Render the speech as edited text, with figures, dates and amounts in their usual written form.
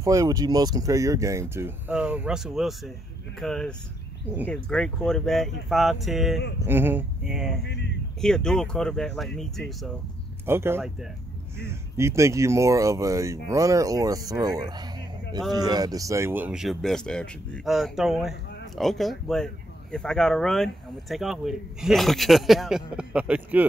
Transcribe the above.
Player would you most compare your game to? Russell Wilson, because he's a great quarterback. He's 5'10", and he a dual quarterback like me too. So I like that. You think you're more of a runner or a thrower? If you had to say what was your best attribute? Throwing. Okay. But if I got to run, I'm going to take off with it. Okay. Yeah. All right, good.